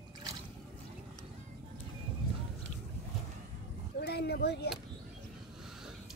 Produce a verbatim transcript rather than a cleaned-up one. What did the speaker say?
उड़ान।